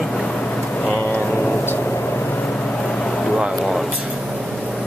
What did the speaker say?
And what do I want?